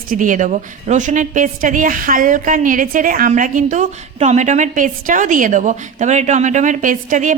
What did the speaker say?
দিয়ে দেবো। রসুনের পেস্টটা দিয়ে হালকা নেড়ে চেড়ে আমরা কিন্তু টমেটোমের পেস্টটাও দিয়ে দেবো। তারপরে টমেটোমের পেস্টটা দিয়ে।